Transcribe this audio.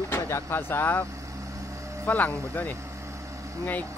มาจากภาษาฝรั่งหมดแล้วนี่ ไง